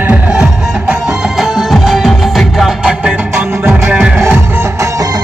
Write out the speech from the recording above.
ಸಿಕ್ಕಾಪಟ್ಟೆ ತೊಂದರೆ.